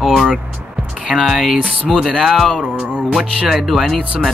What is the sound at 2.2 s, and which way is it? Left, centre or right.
Speech, centre.